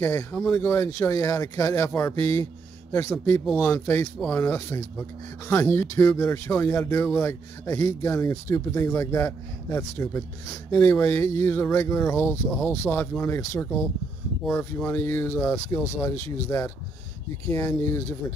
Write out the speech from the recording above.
Okay, I'm going to go ahead and show you how to cut FRP. There's some people on Facebook, on YouTube that are showing you how to do it with like a heat gun and stupid things like that. That's stupid. Anyway, use a regular hole saw if you want to make a circle, or if you want to use a skill saw, just use that. You can use different